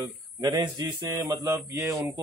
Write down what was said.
गणेश जी से मतलब ये उनको।